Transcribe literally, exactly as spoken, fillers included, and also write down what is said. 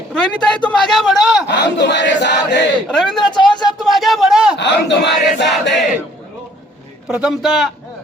रोहिणी ताई, तुम आगे बढ़ो, हम तुम्हारे साथ हैं. रवींद्र चव्हाण साहब, तुम आगे बढ़ो, हम तुम्हारे साथ हैं. प्रथमतः.